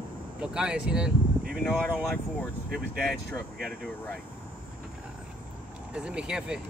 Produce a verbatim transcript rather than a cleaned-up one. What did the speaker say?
Lo acaba de decir él. Even though I don't like Fords, it was Dad's truck. We got to do it right. Es de mi jefe.